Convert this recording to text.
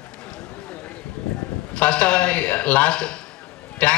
First last.